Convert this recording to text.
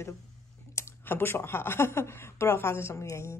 觉得很不爽哈，不知道发生什么原因。